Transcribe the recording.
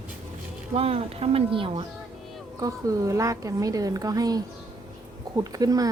ว่าถ้ามันเหี่ยวอ่ะ ก็คือรากยังไม่เดินก็ให้ ขุดขึ้นมา